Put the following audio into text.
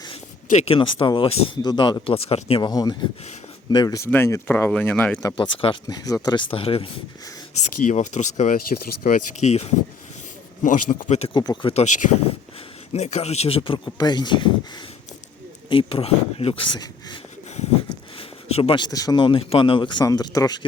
Тільки настало, ось додали плацкартні вагони. Дивлюсь, в день відправлення навіть на плацкартний за 300 гривень. З Києва в Трускавець чи в Трускавець в Київ. Можна купити купу квиточків. Не кажучи вже про купейні і про люкси. Що бачите, шановний пане Олександр, трошки.